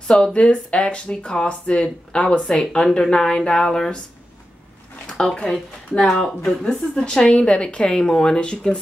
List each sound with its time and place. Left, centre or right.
0.1 s speech: centre
2.4 s speech: centre
5.0 s speech: centre
6.0 s speech: centre
7.2 s speech: left